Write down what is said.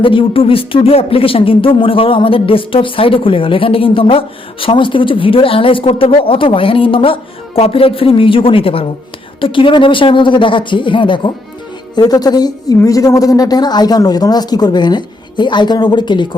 আমাদের YouTube studio application কিন্তু মনে করো আমাদের ডেস্কটপ সাইডে খুলে গেল। এখানে কিন্তু আমরা সমস্ত কিছু ভিডিওর অ্যানালাইজ করতে পারবো, অথবা এখানে কিন্তু আমরা কপিরাইট ফ্রি মিউজিকও নিতে পারবো। তো কীভাবে নেবে সেটা আমি তোমাদেরকে দেখাচ্ছি। এখানে দেখো, এটা হচ্ছে এই মিউজিকের মধ্যে কিন্তু একটা এখানে আইকন রয়েছে। তোমরা জাস্ট কী করবে, এখানে এই আইকনের উপরে ক্লিক করবে।